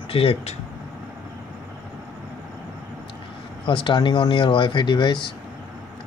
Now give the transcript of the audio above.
Direct. First turning on your Wi-Fi device.